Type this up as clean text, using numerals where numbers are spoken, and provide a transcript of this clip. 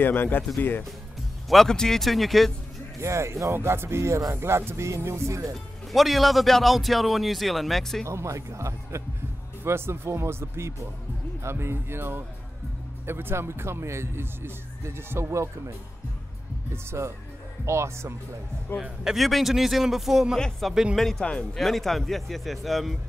Here, man. Glad to be here. Welcome to you too, new kids. Yeah, you know, glad to be here, man. Glad to be in New Zealand. What do you love about Aotearoa New Zealand, Maxi? Oh my God. First and foremost, the people. I mean, you know, every time we come here, they're just so welcoming. It's an awesome place. Yeah. Have you been to New Zealand before, Mark? Yes, I've been many times. Yeah. Many times, yes.